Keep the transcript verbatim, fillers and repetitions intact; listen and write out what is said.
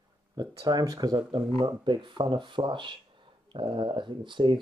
at times, 'cause I'm not a big fan of flash. Uh, as you can see,